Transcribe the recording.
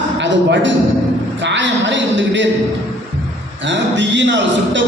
அது வடு காயம் மாதிரி இருந்துக்கிட்டே இருக்கும். தீயினால் சுட்ட.